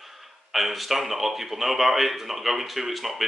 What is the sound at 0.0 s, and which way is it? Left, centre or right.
Speech, centre.